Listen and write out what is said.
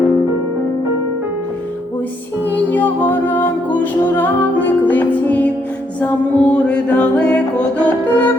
Осіннього ранку журавлик летів за море далеко до.